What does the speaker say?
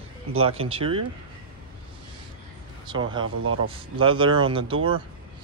Black interior. So I have a lot of leather on the door.